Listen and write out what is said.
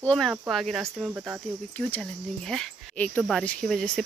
वो मैं आपको आगे रास्ते में बताती हूँ कि क्यों चैलेंजिंग है। एक तो बारिश की वजह से।